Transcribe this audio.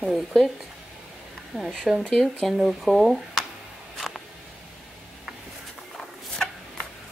Really quick. I'll show them to you. Kendall Cole.